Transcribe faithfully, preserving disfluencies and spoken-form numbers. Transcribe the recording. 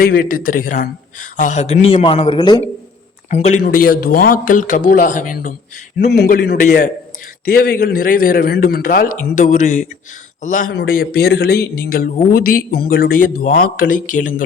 நிறைவேற்றி தருகிறான். ஆக கண்ணியமானவர்களே, உங்களினுடைய துவாக்கள் கபூலாக வேண்டும், இன்னும் உங்களினுடைய தேவைகள் நிறைவேற வேண்டும் என்றால் இந்த ஒரு அல்லாஹினுடைய பெயர்களை நீங்கள் ஊதி உங்களுடைய துவாக்களை கேளுங்கள்.